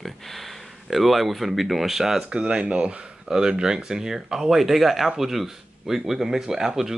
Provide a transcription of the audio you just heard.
It look like we finna be doing shots because it ain't no other drinks in here. Oh wait, they got apple juice. We can mix with apple juice.